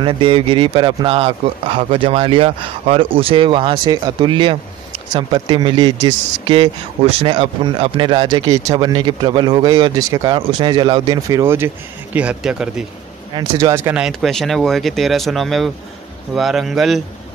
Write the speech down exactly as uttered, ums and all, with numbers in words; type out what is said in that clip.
देवगिरी पर अपना हक हक जमा लिया और उसे वहाँ से अतुल्य संपत्ति मिली, जिसके उसने अपन अपने राजा की इच्छा बनने की प्रबल हो गई और जिसके कारण उसने जलालुद्दीन फिरोज की हत्या कर दी। फ्रेंड्स, जो आज का नाइन्थ क्वेश्चन है वो है कि तेरह सौ नौ में वारंगल।